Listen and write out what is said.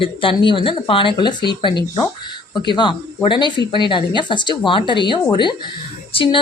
தண்ணி வந்து அந்த பானைக்குள்ளே ஃபில் பண்ணிக்கிறோம். ஓகேவா? உடனே ஃபில் பண்ணிடாதீங்க. ஃபஸ்ட்டு வாட்டரையும் ஒரு சின்ன